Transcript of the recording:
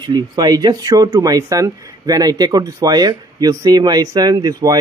So I just show to my son when I take out this wire, you see my son, this wire.